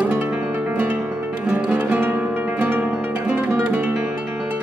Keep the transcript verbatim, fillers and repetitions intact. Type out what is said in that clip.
(no speech)